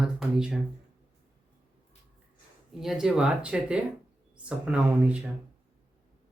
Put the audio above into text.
મહત્ત્વની છે. અહીંયા જે વાત છે તે સપનાઓની છે.